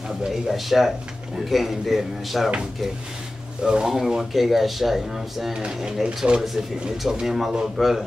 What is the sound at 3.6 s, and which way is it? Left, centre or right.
A man's voice, centre.